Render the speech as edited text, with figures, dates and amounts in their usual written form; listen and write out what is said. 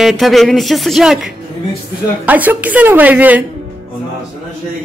Tabii evin içi sıcak. Evin içi sıcak. Ay çok güzel ama evin. Ondan sonra şey.